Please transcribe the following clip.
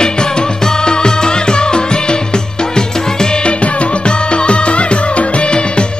(no speech)